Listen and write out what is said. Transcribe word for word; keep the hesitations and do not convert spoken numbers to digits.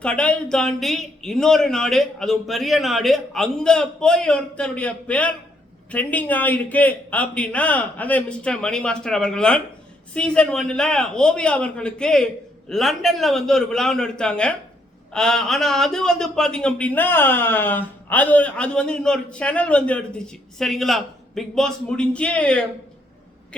கடல் தாண்டி இன்னொரு நாடு, அதுவும் பெரிய நாடு, அங்கே போய் ஒருத்தருடைய பேர் ட்ரெண்டிங் ஆகிருக்கு அப்படின்னா அது மிஸ்டர் மணி மாஸ்டர் அவர்கள் தான். சீசன் ஒன்னில் ஓவியா அவர்களுக்கு லண்டனில் வந்து ஒரு விழா ஒன்று எடுத்தாங்க. ஆனால் அது வந்து பார்த்தீங்க அப்படின்னா அது ஒரு- அது வந்து இன்னொரு சேனல் வந்து எடுத்துச்சு, சரிங்களா? பிக் பாஸ் முடிஞ்சு.